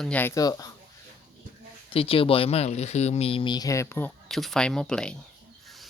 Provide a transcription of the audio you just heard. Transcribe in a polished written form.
ส่วนใหญ่ก็ ที่เจอบ่อยมากเลยคือมีแค่พวกชุดไฟหม้อแปลง